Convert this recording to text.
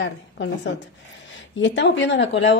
Con nosotros. Y estamos pidiendo la colaboración.